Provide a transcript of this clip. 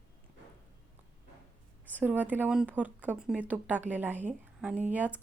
सुरुवातीला 1/4 कप मी तूप टाकलेलं आहे आणि याच.